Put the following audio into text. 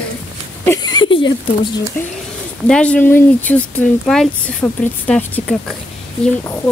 Я тоже. Даже мы не чувствуем пальцев, а представьте, как им холодно.